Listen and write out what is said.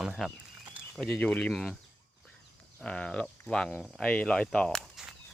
นะครับ ก็จะอยู่ริม ระหว่างไอ้รอยต่อ